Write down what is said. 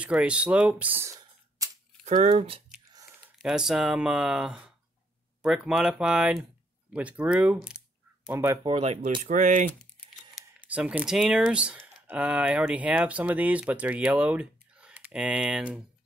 Gray slopes, curved. Got some brick modified with groove, 1x4 light bluish gray. Some containers. I already have some of these, but they're yellowed and